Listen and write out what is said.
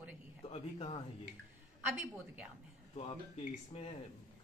रही है। तो अभी कहाँ है ये? अभी बोधगया में। तो आपके इसमें?